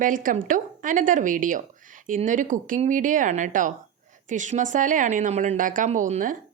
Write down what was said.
Welcome to another video. ഇന്നൊരു cooking video ആണ് കേട്ടോ. ഫിഷ് മസാലയാണ് നമ്മൾ ഉണ്ടാക്കാൻ പോകുന്നത്.